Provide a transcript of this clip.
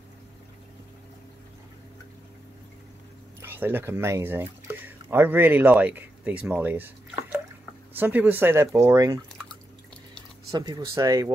Oh, they look amazing. I really like these mollies. Some people say they're boring. Some people say,